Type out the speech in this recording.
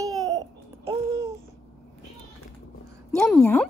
Yum yum.